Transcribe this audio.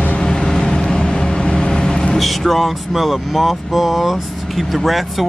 The strong smell of mothballs to keep the rats away.